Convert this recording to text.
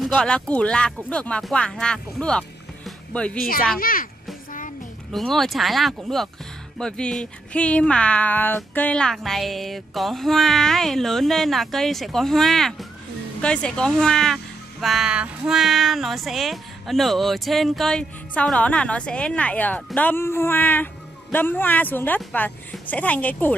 Gọi là củ lạc cũng được mà quả lạc cũng được. Bởi vì rằng đúng rồi, trái lạc cũng được. Bởi vì khi mà cây lạc này có hoa ấy, lớn lên là cây sẽ có hoa. Cây sẽ có hoa và hoa nó sẽ nở ở trên cây. Sau đó là nó sẽ lại đâm hoa xuống đất và sẽ thành cái củ.